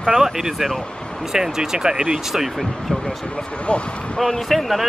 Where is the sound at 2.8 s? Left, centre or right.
Centre.